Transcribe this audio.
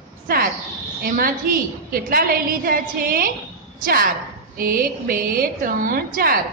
7. એમાંથી કેટલા લઈ લીધા છે? 4. 1, 2, 3, 4.